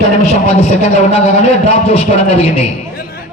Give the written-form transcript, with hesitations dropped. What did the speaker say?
నిమిషం 10 సెకండ్లు ఉండగానే డ్రాప్ చేసుకోవడం జరిగింది.